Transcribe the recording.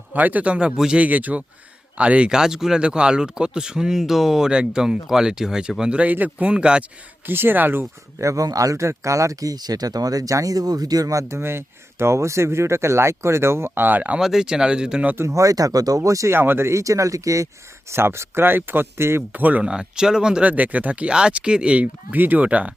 হয়তো তোমরা বুঝেই গেছো। আর এই গাছগুলো দেখো, আলুর কত সুন্দর একদম কোয়ালিটি হয়েছে বন্ধুরা। এটা কোন গাছ, কিসের আলু এবং আলুটার কালার কি, সেটা তোমাদের জানিয়ে দেবো ভিডিওর মাধ্যমে। তো অবশ্যই ভিডিওটাকে লাইক করে দাও, আর আমাদের চ্যানেলে যদি নতুন হয়ে থাকো তো অবশ্যই আমাদের এই চ্যানেলটিকে সাবস্ক্রাইব করতে ভুলো না। চলো বন্ধুরা, দেখতে থাকি আজকের এই ভিডিওটা।